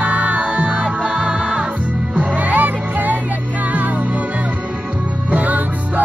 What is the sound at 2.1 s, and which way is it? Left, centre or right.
Music, right.